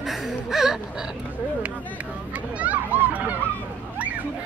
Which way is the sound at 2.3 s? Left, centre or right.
Centre.